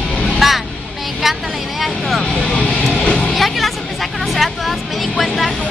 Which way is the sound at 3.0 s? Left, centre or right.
Left.